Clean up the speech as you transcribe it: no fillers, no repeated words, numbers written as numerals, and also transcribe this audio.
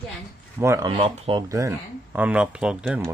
What? I'm not plugged in. I'm not plugged in.